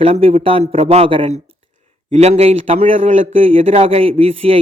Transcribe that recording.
கிளம்பிவிட்டான் பிரபாகரன். இலங்கையில் தமிழர்களுக்கு எதிராக வீசிய